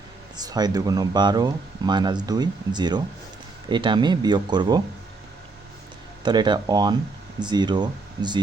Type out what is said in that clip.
6 দুগুণ 12 মাইনাস 2 0, এটা আমি বিয়োগ করব, তাহলে এটা 1 0 0।